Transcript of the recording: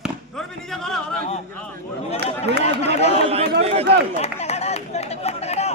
ধরবি নিজে ধরো।